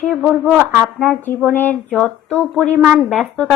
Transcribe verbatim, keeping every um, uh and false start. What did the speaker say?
বলবো, আপনার জীবনের যত পরিমাণ ব্যস্ততা।